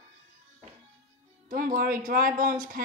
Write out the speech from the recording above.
Don't worry, Dry Bones can.